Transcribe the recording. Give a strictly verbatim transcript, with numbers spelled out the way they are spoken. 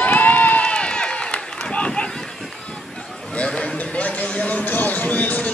Wearing the black and yellow colors, doing it for the